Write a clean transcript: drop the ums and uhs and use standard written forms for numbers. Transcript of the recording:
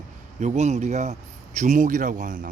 요건 우리가 주목이라고 하는 나무.